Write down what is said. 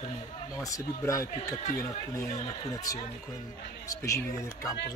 Per me dobbiamo essere più bravi e più cattivi in alcune azioni, in alcune specifiche del campo.